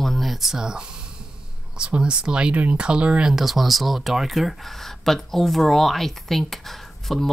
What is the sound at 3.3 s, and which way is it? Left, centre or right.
Speech, centre.